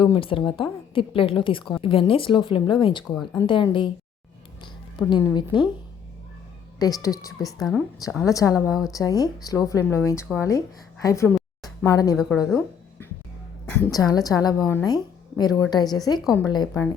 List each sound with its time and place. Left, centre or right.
0.0 s a woman's voice: left
5.0 s a woman's voice: centre
6.7 s speech: centre
11.3 s a sound: centre
12.1 s a woman's voice: centre
13.7 s speech: centre